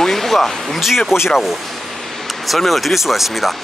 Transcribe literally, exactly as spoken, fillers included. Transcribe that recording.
인구가 움직일 곳이라고 설명을 드릴 수가 있습니다.